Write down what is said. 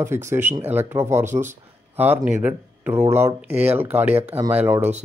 Fixation electrophoresis are needed to rule out AL cardiac amyloidosis.